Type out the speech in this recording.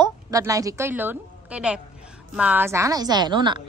Đợt này thì cây lớn, cây đẹp mà giá lại rẻ luôn ạ.